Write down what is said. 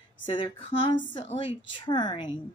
So they're constantly churning.